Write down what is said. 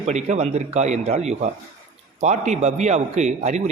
படிக்க வந்திருக்கா என்றாள் யுகா. பாட்டி பவ்யாவுக்கு அறிவுரை.